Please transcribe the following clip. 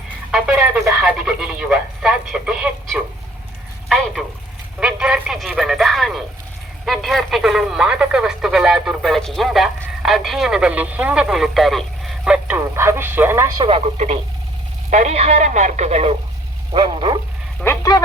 ಅಪರಾಧದ ಹಾದಿಗೆ ಇಳಿಯುವ ಸಾಧ್ಯತೆ ಹೆಚ್ಚು. 5. ವಿದ್ಯಾರ್ಥಿ ಜೀವನದ ಹಾನಿ. ವಿದ್ಯಾರ್ಥಿಗಳು ಮಾದಕ ವಸ್ತುಗಳ ದುರ್ಬಳಕೆಯಿಂದ ಅಧ್ಯಯನದಲ್ಲಿ ಹಿಂದೆ ಬೀಳುತ್ತಾರೆ ಮತ್ತು ಭವಿಷ್ಯ ನಾಶವಾಗುತ್ತದೆ. ಪರಿಹಾರ ಮಾರ್ಗಗಳು: 1. ವಿದ್ಯಾ.